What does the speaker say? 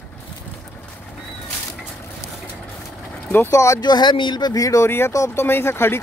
दोस्तों आज जो है मील पे भीड़ हो रही है, तो अब तो मैं इसे खड़ी